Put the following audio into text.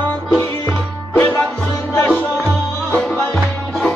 کی.